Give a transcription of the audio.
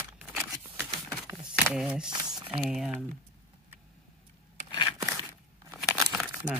This is a